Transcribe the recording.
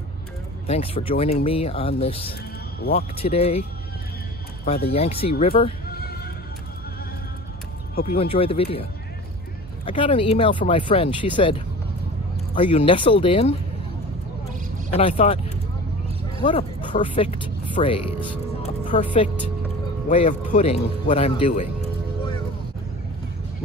Thanks for joining me on this walk today by the Yangtze River. Hope you enjoy the video. I got an email from my friend. She said, "Are you nestled in?" And I thought, what a perfect phrase, a perfect way of putting what I'm doing.